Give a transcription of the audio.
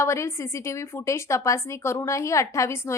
वरील CCTV footage तपासणी करूनही 28.